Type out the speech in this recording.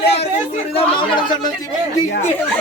மாம்பழம் சண்டை.